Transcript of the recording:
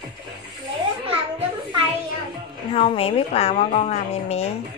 Mẹ biết làm giống tay không? Không, mẹ biết làm mà con làm gì mẹ.